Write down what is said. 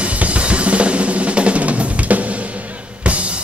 (no speech)